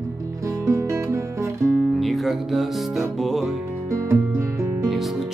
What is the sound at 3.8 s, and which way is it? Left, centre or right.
Music, right.